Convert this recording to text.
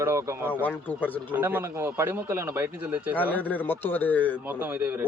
1-2%. అంటే మనకు పడి మొక్కలు ఏమైనా బయట నుంచి తెచ్చేసారా? లేదు లేదు, మొత్తం అదే. మొత్తం ఇదే.